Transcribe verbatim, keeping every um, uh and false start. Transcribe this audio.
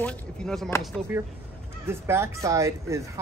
If you notice I'm on the slope here, this backside is